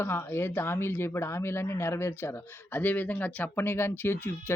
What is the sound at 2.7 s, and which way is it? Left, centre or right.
Speech, left.